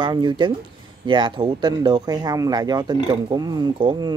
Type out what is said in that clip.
Bao nhiêu trứng và thụ tinh được hay không là do tinh trùng của.